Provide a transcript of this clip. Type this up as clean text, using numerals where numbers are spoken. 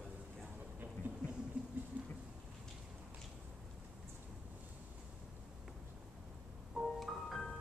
Than the gallery.